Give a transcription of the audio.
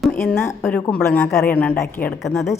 ഇന്ന് ഒരു കുമ്പളങ്ങ കറിയാണ് ഉണ്ടാക്കിയെടുക്കുന്നത്.